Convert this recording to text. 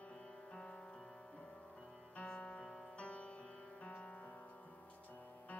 (no speech)